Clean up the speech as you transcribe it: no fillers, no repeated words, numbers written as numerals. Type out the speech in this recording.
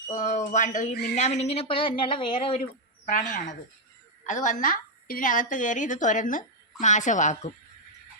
ഈ മിന്നാമിനുങ്ങിനെ പോലെ തന്നെയുള്ള വേറെ ഒരു പ്രാണിയാണത്. അത് വന്നാൽ ഇതിനകത്ത് കയറി ഇത് തുരന്ന് നാശമാക്കും.